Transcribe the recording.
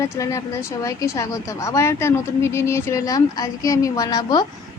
চ্যানেলে আপনাদের সবাইকে স্বাগতম। আবার একটা নতুন ভিডিও নিয়ে চলে এলাম। আজকে আমি বানাবো